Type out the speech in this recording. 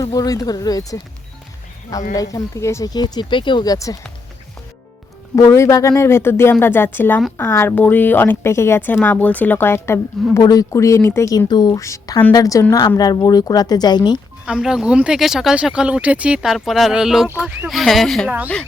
বড়ই ধরে রয়েছে, আমরা এখান থেকে এসে খেয়েছি, পেকেও গেছে। বড়ই বাগানের ভেতর দিয়ে আমরা যাচ্ছিলাম, আর বড়ই অনেক পেকে গেছে। মা বলছিল কয়েকটা বড়ই কুড়িয়ে নিতে, কিন্তু ঠান্ডার জন্য আমরা আর বড়ই কুড়াতে যাইনি। আমরা ঘুম থেকে সকাল সকাল উঠেছি, তারপর আর লোক।